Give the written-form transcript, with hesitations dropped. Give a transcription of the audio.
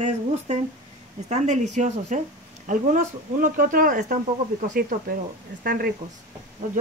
Ustedes gusten, están deliciosos, ¿eh? Algunos, uno que otro está un poco picosito, pero están ricos. Yo